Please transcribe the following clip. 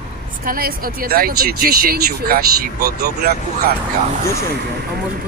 Skala jest od 1 Dajcie do 10 Kasi, bo dobra kucharka. 10. A może.